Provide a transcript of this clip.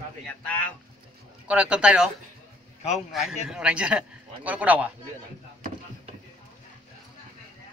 Nhà tao. Có được cầm tay được không? Không, nó đánh chết. Nó đánh chết. Có đầu à?